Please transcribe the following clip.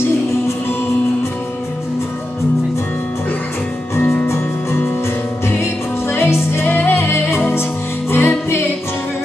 People, places, and pictures.